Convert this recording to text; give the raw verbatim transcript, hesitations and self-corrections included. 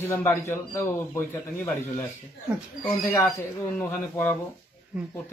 ছিলাম বাড়ি চল, তা ও বই খাতা নিয়ে বাড়ি চলে আসছে। তখন থেকে আছে, তো অন্যখানে পড়াবো। পড়তে।